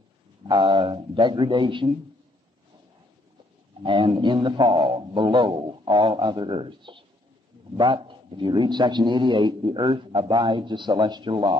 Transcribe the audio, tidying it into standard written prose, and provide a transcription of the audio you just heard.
degradation and in the fall, below all other earths. But if you read section 88, the earth abides the celestial law.